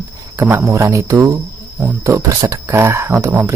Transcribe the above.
kemakmuran itu untuk bersedekah, untuk memberi.